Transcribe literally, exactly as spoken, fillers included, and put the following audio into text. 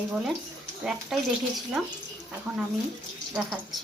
বলেন। তো একটাই দেখিয়েছিলাম, এখন আমি দেখাচ্ছি।